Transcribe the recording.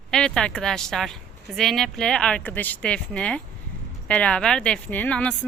Evet arkadaşlar, Zeynep'le arkadaşı Defne beraber Defne'nin anasını